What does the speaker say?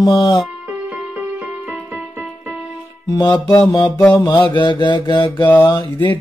ம ப ம ப ம க க க க. இதே.